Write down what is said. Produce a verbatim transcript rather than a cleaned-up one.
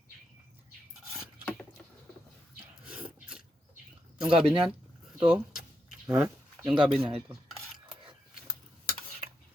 Yung gabi niyan. Ito. Ha? Yung gabi niya, ito.